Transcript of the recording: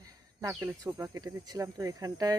নারকেলের ছোবড়া কেটে দিচ্ছিলাম। তো এখানটায়।